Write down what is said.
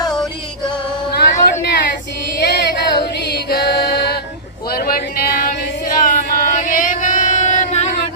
गौरी ग. नागोठण्याची ये गौरी ग, वरवटण्या विश्रामा गे ग.